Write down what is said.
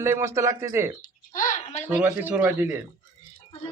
लय मस्त लागते ते. हा, आम्हाला सुरुवातीला.